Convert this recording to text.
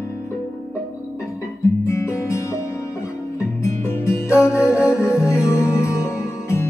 With you.